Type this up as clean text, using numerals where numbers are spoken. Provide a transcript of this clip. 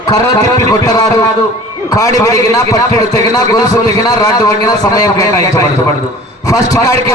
కర్ర తిప్పి కొట్టరాదు. కాడి విరిగినా, పట్టెడు తెగినా, గొలుసు తెగినా, రాడ్డు వంగినా సమయం కేటాయించబడదు. ఫస్ట్ కాడికి.